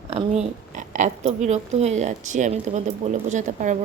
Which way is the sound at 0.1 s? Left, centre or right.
Right.